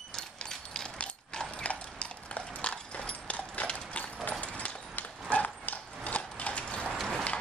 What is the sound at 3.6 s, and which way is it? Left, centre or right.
Clip-clop, left.